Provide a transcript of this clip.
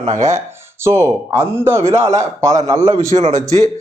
So அந்த விழாவில் பல நல்ல விஷயம் நடந்துச்சு.